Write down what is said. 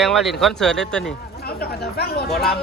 ดงว่าเล่นคอนเสิร์ตเลยตัวนี้ เอาจากจะฟังรถ บ่ลำ